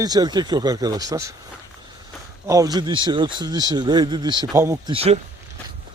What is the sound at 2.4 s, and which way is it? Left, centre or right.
Speech, centre.